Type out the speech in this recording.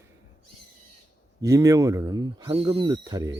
이명으로는 황금느타리.